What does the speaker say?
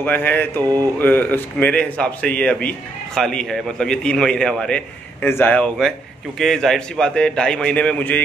गए हैं। तो मेरे हिसाब से ये अभी खाली है, मतलब ये 3 महीने हमारे ज़ाया हो गए, क्योंकि जाहिर सी बात है 2.5 महीने में मुझे।